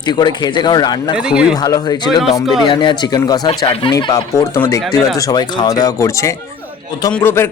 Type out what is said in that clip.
করে খেয়েছে, কারণ রান্না খুবই ভালো হয়েছিল। দম বিরিয়ানি আর চিকেন কষা, চাটনি, পাঁপড়, তোমরা দেখতেই পাচ্ছ সবাই খাওয়া দাওয়া করছে। প্রথম গ্রুপের।